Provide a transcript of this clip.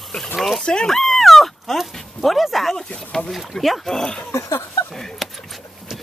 Salmon. Oh! Huh? What is that? Yeah.